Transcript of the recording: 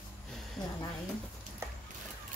เนื้อไหล